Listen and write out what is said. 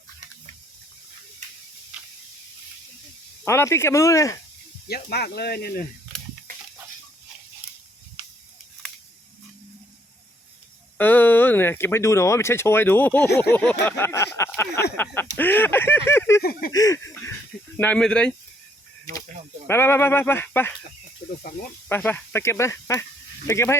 เอาละพี่เก็บมาดูเลย เยอะมากเลยเนี่ย เออเนี่ยเก็บให้ดูหน่อยไม่ใช่โชว์ให้ดู นายไม่ได้ ไปไปไปไปไปไป ไปดูฝั่งนู้น ไปไปไปเก็บไปไปไปเก็บให้